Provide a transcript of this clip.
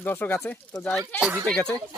দর্শক আছে, তো যাই হোক, সে জিতে গেছে।